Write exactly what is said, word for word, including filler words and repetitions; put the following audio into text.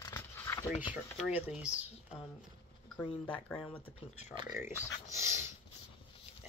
Three, three of these um, green background with the pink strawberries.